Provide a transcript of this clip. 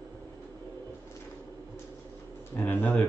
And another